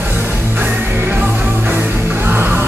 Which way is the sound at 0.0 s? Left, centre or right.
Right.